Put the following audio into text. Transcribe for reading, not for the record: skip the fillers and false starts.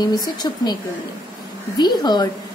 से छुपने के लिए। We heard.